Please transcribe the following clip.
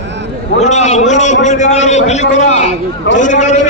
మూడో పోటీదారు బల్లికురవ చౌదరి గారు.